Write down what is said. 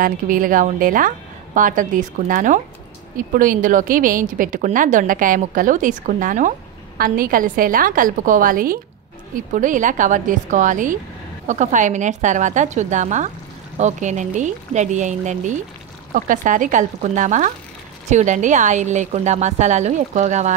వీలుగా ఉండేలా వాటర్ తీసుకున్నాను. ఇప్పుడు ఇందులోకి వేయించి పెట్టుకున్న దొండకాయ ముక్కలు తీసుకున్నాను. అన్నీ కలిసేలా కలుపుకోవాలి. ఇప్పుడు ఇలా కవర్ చేసుకోవాలి. ఒక 5 మినిట్స్ తర్వాత చూద్దామా. ఓకేనండి, రెడీ అయిందండి. ఒక్కసారి కలుపుకుందామా. చూడండి, ఆయిల్ లేకుండా మసాలాలు ఎక్కువగా.